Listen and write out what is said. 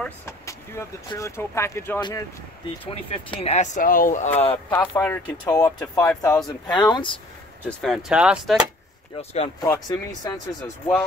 You do have the trailer tow package on here. The 2015 SL Pathfinder can tow up to 5,000 pounds, which is fantastic. You also got proximity sensors as well.